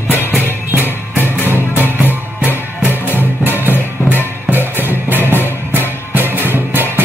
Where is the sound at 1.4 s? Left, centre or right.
Left.